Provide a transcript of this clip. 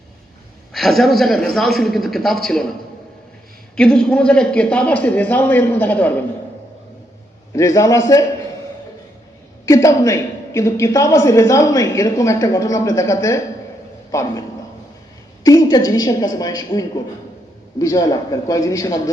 হাজারো জায়গায় রেজাল ছিল কিন্তু কিতাব ছিল না। কিন্তু কোনো জায়গায় কেতাব আছে রেজাল নেই, এরকম দেখাতে পারবেন না। রেজাল আছে কিতাব নেই, কিন্তু কিতাব আছে রেজাল নেই, এরকম একটা ঘটনা আপনি দেখাতে পারবেন না। তিনটা জিনিসের কাছে মানুষ উইন করে, বিজয় লাভ করে। কয় জিনিসের মাধ্যমে?